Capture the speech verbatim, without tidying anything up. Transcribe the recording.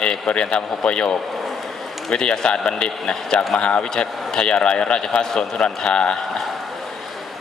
เอกปริญญาธรรมหกประโยค วิทยาศาสตร์บัณฑิตนะจากมหาวิทยาลัยราชภัฏสวนสุนันทานะ